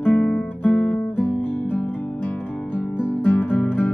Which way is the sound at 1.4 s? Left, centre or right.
Left.